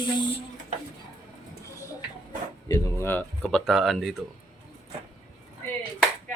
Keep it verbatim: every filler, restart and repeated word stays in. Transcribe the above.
Yan ang mga kabataan dito.